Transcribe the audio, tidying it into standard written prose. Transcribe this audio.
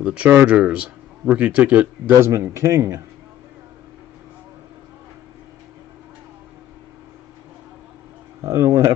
For the Chargers, rookie ticket, Desmond King. I don't know what happened.